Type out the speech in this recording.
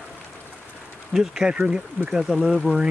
Just capturing it because I love rain.